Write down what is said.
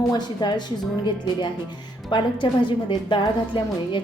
मऊ अशी डाळ शिजवून घेतलेली आहे. पालकच्या भाजीमध्ये डाळ घातल्यामुळे.